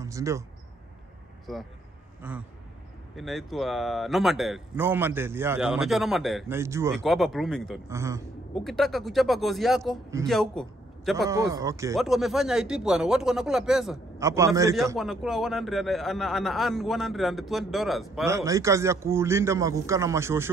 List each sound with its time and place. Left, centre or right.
0.0 s a sound: centre
2.2 s a man's voice: centre
7.0 s a man's voice: centre
7.9 s a man's voice: centre
8.5 s a man's voice: centre
11.5 s a man's voice: centre
12.0 s a man's voice: centre
14.1 s a man's voice: centre
15.0 s a man's voice: centre
18.3 s a man's voice: centre